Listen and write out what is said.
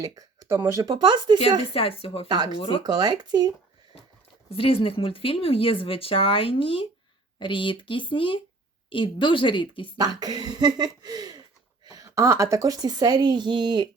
Хто може попастися? 50 всього Так, в цій фігурок. колекції. З різних мультфільмів є звичайні, рідкісні і дуже рідкісні. Так. А також в цій серії.